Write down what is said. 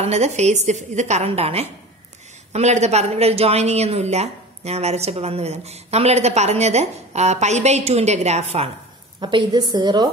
പറഞ്ഞത് ഫേസ് ഇത് കറണ്ടാണേ. നമ്മളടുത്ത് പറഞ്ഞു, ഇവിടെ ജോയിനിങ് ഒന്നുമില്ല, ഞാൻ വരച്ചപ്പോൾ വന്നു വരുന്നത്. നമ്മളടുത്ത് പറഞ്ഞത് പൈ ബൈ ടുവിന്റെ ഗ്രാഫാണ്. അപ്പൊ ഇത് 0.